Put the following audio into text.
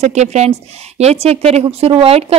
सके। फ्रेंड्स, ये चेक करें, खूबसूरत वाइट।